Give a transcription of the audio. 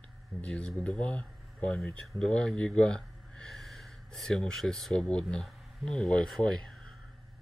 Диск 2, память 2 гига, 7,6 свободно. Ну и Wi-Fi.